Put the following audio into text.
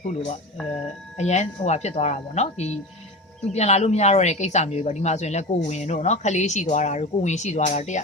ခုလိုပေါ့၊အဲအရန်ဟိုဟာဖြစ်သွားတာပေါ့နော်ဒီသူပြန်လာလို့မရတော့တဲ့ကိစ္စမျိုးပေါ့။ဒီမှာဆိုရင်လည်းကိုယ်ဝန်တို့နော်ခလေးရှိသွားတာတို့ကိုယ်ဝန်ရှိသွားတာတရား။